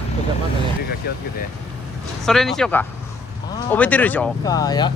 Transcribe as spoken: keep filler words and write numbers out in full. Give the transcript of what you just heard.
じゃあまたね。気をつけて。それにしようか。覚えてるでしょ。なんかや。